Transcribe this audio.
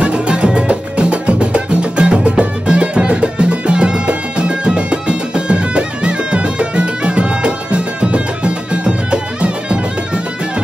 (no speech)